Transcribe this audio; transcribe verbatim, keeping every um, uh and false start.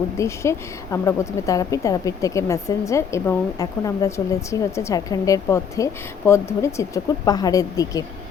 উদ্দেশ্যে আমরা প্রথমে তারাপীঠ, তারাপীঠ থেকে ম্যাসেঞ্জার এবং এখন আমরা চলেছি হচ্ছে ঝাড়খণ্ডের পথে, পথ ধরে চিত্রকূট পাহাড়ের দিকে।